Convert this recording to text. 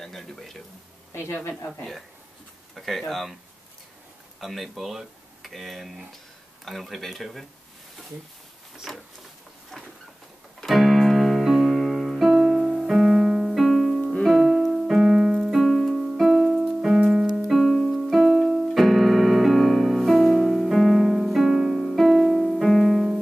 I'm gonna do Beethoven. Beethoven? Okay. Yeah. Okay, Go. I'm Nate Bullock, and I'm gonna play Beethoven. So.